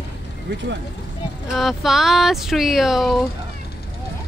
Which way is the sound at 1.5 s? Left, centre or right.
Centre.